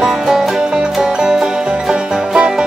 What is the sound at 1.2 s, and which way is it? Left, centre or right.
Music, centre.